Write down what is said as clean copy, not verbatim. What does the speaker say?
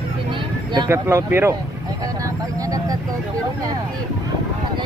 Sini dekat Laut Biru. Nangkringnya dekat Laut Biru KFC.